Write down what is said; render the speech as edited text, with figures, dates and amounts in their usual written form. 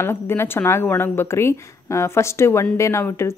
4 ದಿನ ಚೆನ್ನಾಗಿ ಒಣಗ್ಬೇಕ್ರಿ. First one day ನಾವು ಇಟ್ಟಿರ್ತೀವಿ.